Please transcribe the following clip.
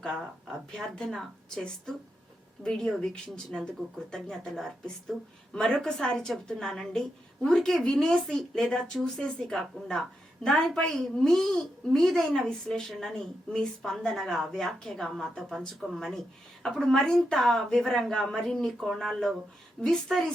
ఒక అభ్యర్థన చేస్తూ, వీడియో వీక్షించినందుకు కృతజ్ఞతలు అర్పిస్తూ మరొకసారి చెబుతున్నానండి, ఊరికే వినేసి లేదా చూసేసి కాకుండా దానిపై మీదైన విశ్లేషణని మీ స్పందనగా, వ్యాఖ్యగా మాతో పంచుకోమని, అప్పుడు మరింత వివరంగా మరిన్ని కోణాల్లో విస్తరి.